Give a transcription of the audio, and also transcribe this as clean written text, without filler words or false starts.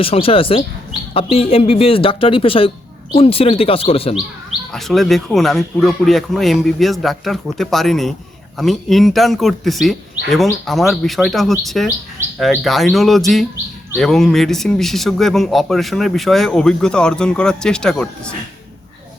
সংশয় আছে, আপনি এমবিবিএস ডাক্তারি পেশায় কোন শ্রেণীতে কাজ করেছেন? আসলে দেখুন, আমি পুরোপুরি এখনও এমবিবিএস ডাক্তার হতে পারিনি, আমি ইন্টার্ন করতেছি এবং আমার বিষয়টা হচ্ছে গাইনোলজি এবং মেডিসিন বিশেষজ্ঞ এবং অপারেশনের বিষয়ে অভিজ্ঞতা অর্জন করার চেষ্টা করতেছি।